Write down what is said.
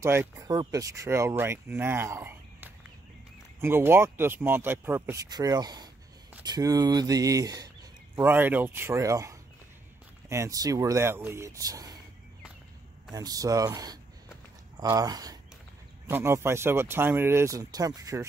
Multi-purpose trail right now. I'm going to walk this multi-purpose trail to the bridle trail and see where that leads. And so, don't know if I said what time it is and temperature.